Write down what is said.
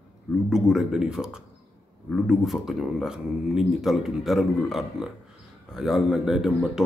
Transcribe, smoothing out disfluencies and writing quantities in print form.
Lu dugg rek dañuy fëq, lu dugg fëq ñu, ndax nit ñi talatuñ dara lu dul àdduna. Waaw, Yàlla nag day dem ba.